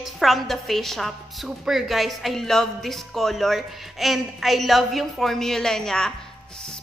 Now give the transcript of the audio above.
From The Face Shop. Super, guys, I love this color. And I love yung formula niya.